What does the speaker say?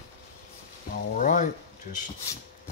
All right, just